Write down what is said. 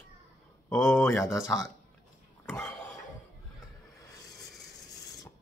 Oh yeah, that's hot.